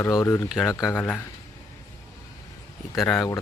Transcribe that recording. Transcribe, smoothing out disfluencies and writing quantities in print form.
ಅವ್ರು ಇವ್ರನ್ನ ಕೇಳೋಕ್ಕಾಗಲ್ಲ, ಈ ಥರ ಆಗ್ಬಿಡುತ್ತೆ.